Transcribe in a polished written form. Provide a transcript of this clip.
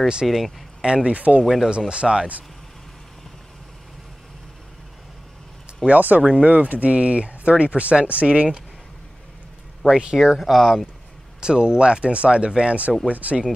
Seating and the full windows on the sides. We also removed the 30% seating right here to the left inside the van, so you can